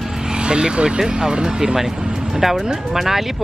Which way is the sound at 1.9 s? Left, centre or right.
Right.